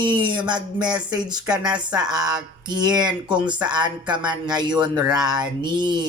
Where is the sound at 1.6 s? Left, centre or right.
Centre.